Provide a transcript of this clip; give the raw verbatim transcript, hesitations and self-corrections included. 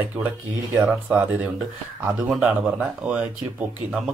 കൂടെ കീരി കയറാൻ സാധ്യതയുണ്ട്. അതുകൊണ്ടാണ് പറഞ്ഞ ഇച്ചിരി പൊക്കി നമുക്ക്.